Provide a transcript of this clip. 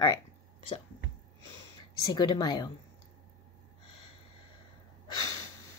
All right, so Cinco de Mayo.